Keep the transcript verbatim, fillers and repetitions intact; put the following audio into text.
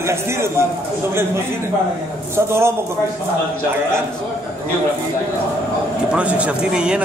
Εργαστήριο βγήκε. Δεν το βλέπεις πώς είναι. Σαν το Ρόμοκοπ. Και πρόσεξε, αυτή είναι η ένα.